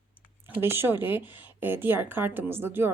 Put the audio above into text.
Ve şöyle diğer kartımızda diyor.